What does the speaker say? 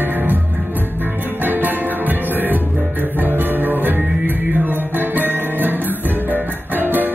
Seguro que fueron los vinos.